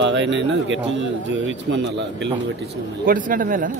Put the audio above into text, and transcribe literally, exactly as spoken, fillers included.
బాగా అయినా గట్లు చూపించమన్నా బిల్లులు పెట్టించిన. కొట్టించుకుంటే మేలేనా?